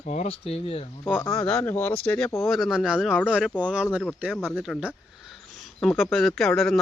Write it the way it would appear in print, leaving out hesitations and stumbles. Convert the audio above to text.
Forest area. അതാണ് forest area പോകരുതെന്ന് തന്നെ. അതിനും അവിടെ വരെ പോകാമെന്നൊരു പ്രത്യേകം പറഞ്ഞിട്ടുണ്ട്. നമുക്കപ്പോൾ ഇതൊക്കെ അവിടെ.